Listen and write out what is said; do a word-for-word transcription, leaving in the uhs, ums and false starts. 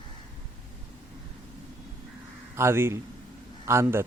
அதில் அந்த.